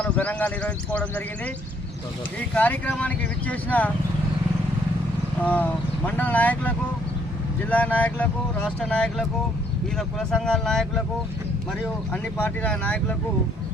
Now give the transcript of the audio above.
ఘనంగా నిర్వహించుకోవడం జరిగింది. ఈ కార్యక్రమానికి విచ్చేసిన మండల నాయకులకు, జిల్లా నాయకులకు, రాష్ట్ర నాయకులకు, వివిధ కుల సంఘాల నాయకులకు మరియు అన్ని పార్టీల నాయకులకు.